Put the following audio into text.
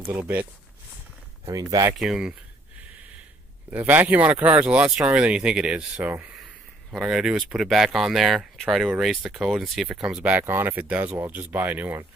A little bit. I mean, the vacuum on a car is a lot stronger than you think it is. So what I'm going to do is put it back on there, try to erase the code and see if it comes back on. If it does, well, I'll just buy a new one.